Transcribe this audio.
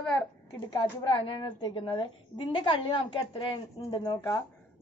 കിടുക്കാച്ചി പ്രാണിയാണ് എടുത്തിരിക്കുന്നത്. ഇതിന്റെ കള്ളി നമുക്ക് എത്ര ഉണ്ടെന്ന് നോക്കാം.